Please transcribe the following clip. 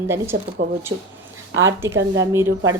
ఉందని చెప్పుకోవచ్చు. ఆర్థికంగా మీరు.